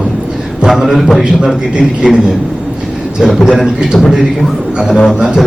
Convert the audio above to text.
അപ്പൊ അങ്ങനെ ഒരു പരീക്ഷ നടത്തിയിട്ട് ഇരിക്കുകയാണ് ഞാൻ. ചിലപ്പോൾ ജനങ്ങൾക്ക് ഇഷ്ടപ്പെട്ടിരിക്കും, അങ്ങനെ വന്നാൽ.